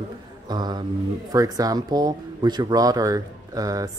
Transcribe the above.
For example, would you rather